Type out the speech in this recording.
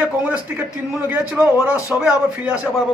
কংগ্রেস থেকে তৃণমূলে গিয়েছিল, ওরা সবে আবার ফিরে আসে, আবার।